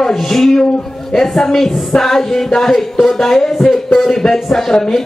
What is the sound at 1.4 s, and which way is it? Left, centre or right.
A man's voice, centre.